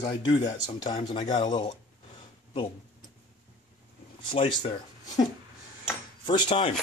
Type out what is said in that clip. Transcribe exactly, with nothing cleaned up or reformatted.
I do that sometimes, and I got a little, little slice there. First time.